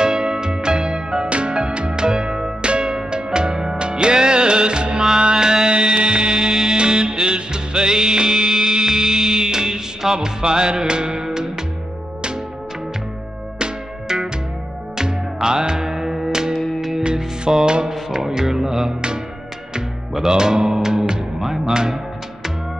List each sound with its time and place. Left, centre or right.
0.0 s music: centre
13.6 s music: right
15.4 s music: centre
16.5 s music: centre
17.0 s music: centre
20.2 s music: centre